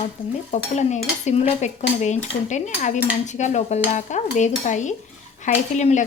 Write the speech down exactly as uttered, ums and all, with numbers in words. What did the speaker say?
ఉంటుంది. పప్పులు అనేవి సిమ్లో పెట్టుకొని వేయించుకుంటేనే అవి మంచిగా లోపల దాకా వేగుతాయి. హై ఫ్లేమ్లో.